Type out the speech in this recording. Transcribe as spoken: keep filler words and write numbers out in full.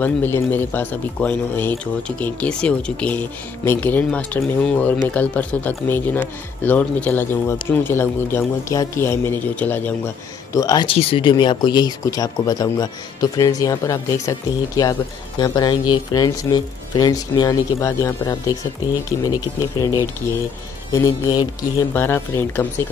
One million मेरे पास अभी coin हैं जो हो चुके हैं। कैसे हो चुके हैं? मैं ग्रैंड मास्टर में हूँ और मैं कल परसों तक मैं जो ना लॉर्ड में चला जाऊँगा। क्यों चला जाऊँगा, क्या किया है मैंने जो चला जाऊँगा? तो आज की इस वीडियो में आपको यही कुछ आपको बताऊँगा। तो फ्रेंड्स यहाँ पर आप देख सकते हैं कि आप यहाँ पर आएंगे फ्रेंड्स में, फ्रेंड्स में आने के बाद यहाँ पर आप देख सकते हैं कि मैंने कितने फ्रेंड ऐड किए हैं। मैंने ऐड किए हैं बारह फ्रेंड कम से कम।